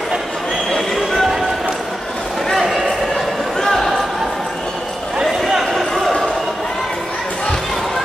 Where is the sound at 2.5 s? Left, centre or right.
Centre.